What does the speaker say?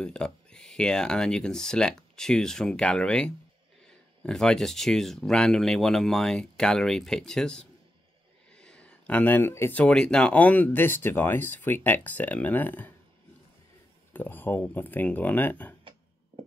Up here, and then you can select choose from gallery. And if I just choose randomly one of my gallery pictures, and then it's already now on this device. If we exit a minute, got to hold my finger on it.